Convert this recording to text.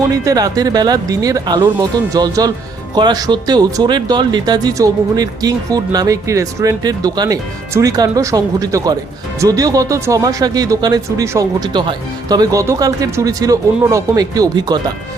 চৌমুহনীতে রাতের বেলা দিনের আলোর মতন জ্বলজ্বল করা সত্ত্বেও চোরের দল নেতাজি চৌমুহনীর কিং ফুড নামে একটি রেস্টুরেন্টের দোকানে চুরিকাণ্ড সংঘটিত করে। যদিও গত 6 মাস আগে এই দোকানে চুরি সংঘটিত হয়, তবে গতকালকের চুরি ছিল অন্যরকম একটি অভিজ্ঞতা।